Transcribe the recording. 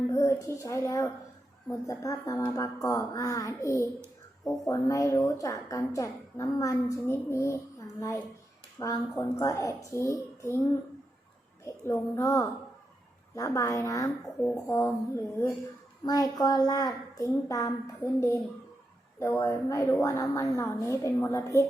พืชที่ใช้แล้วหมดสภาพนำมาประกอบอาหารอีก ผู้คนไม่รู้จะกำจัดน้ำมันชนิดนี้อย่างไร บางคนก็แอบทิ้ง ลงท่อ ระบายน้ำคูคลองหรือไม่ก็ราดทิ้งตามพื้นดิน โดยไม่รู้ว่าน้ำมันเหล่านี้เป็นมลพิษ